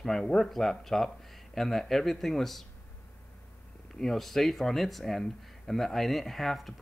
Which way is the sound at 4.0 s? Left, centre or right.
Centre.